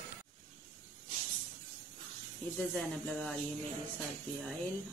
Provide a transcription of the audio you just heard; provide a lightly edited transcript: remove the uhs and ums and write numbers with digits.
इधर ज़ैनब लगा रही है मेरे सर पे ऑयल।